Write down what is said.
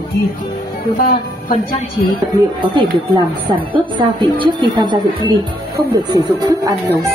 Thi. Thứ ba, phần trang trí vật liệu có thể được làm sẵn ướp gia vị trước khi tham gia dự thi, không được sử dụng thức ăn nấu.